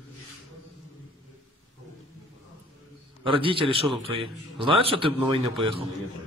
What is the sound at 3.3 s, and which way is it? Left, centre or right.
A man's voice, centre.